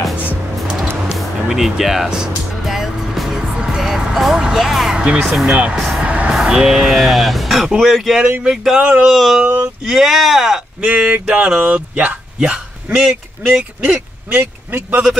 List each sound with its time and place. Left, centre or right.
1.1 s music: centre
6.3 s speech: centre
8.5 s speech: centre
9.1 s speech: centre
10.8 s speech: right
12.4 s a sound: centre
13.5 s speech: centre